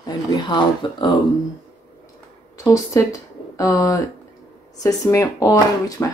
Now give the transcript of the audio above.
And we have toasted sesame oil, which my